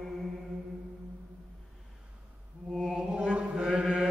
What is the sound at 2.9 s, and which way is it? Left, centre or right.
Chant, centre.